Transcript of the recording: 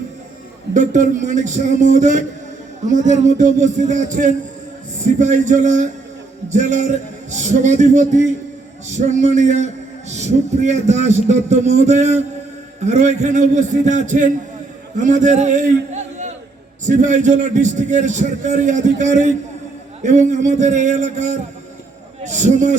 Doctor Manik Saha মহোদয়। আমাদের মধ্যে উপস্থিত আছেন সিপাহীজলা জেলার সভাধিপতি সম্মানীয় সুপ্রিয়া দাস দত্ত মহোদয়া। আরও এখানে উপস্থিত আছেন আমাদের এই সিপাহীজলা ডিস্ট্রিক্টের সরকারি আধিকারিক এবং আমাদের এই এলাকার সমাজ।